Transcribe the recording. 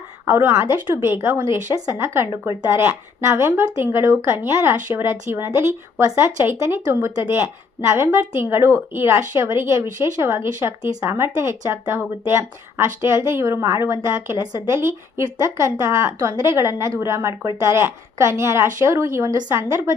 ಅವರು ಆದಷ್ಟು ಬೇಗ ಒಂದು ಯಶಸ್ಸನ್ನು ಕಂಡುಕೊಳ್ತಾರೆ. ನವೆಂಬರ್ ತಿಂಗಳು ಕನ್ಯಾ ರಾಶಿಯವರ ಜೀವನದಲ್ಲಿ ಹೊಸ ಚೈತನ್ಯ ತುಂಬುತ್ತದೆ. ನವೆಂಬರ್ ತಿಂಗಳು ಈ ರಾಶಿಯವರಿಗೆ ವಿಶೇಷವಾಗಿ ಶಕ್ತಿ ಸಾಮರ್ಥ್ಯ ಹೆಚ್ಚಾಗ್ತಾ ಹೋಗುತ್ತೆ. ಅಷ್ಟೇ ಅಲ್ಲದೆ ಇವರು ಮಾಡುವಂತಹ ಕೆಲಸದಲ್ಲಿ ಇರ್ತಕ್ಕಂತಹ ತೊಂದರೆಗಳನ್ನು ದೂರ ಮಾಡ್ಕೊಳ್ತಾರೆ. ಕನ್ಯಾ ರಾಶಿಯವರು ಈ ಒಂದು ಸಂದರ್ಭ.